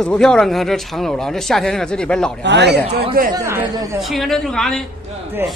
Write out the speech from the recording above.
这多漂亮啊！这长走廊，这夏天搁这里边老凉快了。对对对对对。清源这就干啥呢？对。